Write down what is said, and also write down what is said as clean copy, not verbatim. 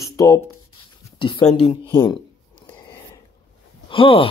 Stop defending him. Huh.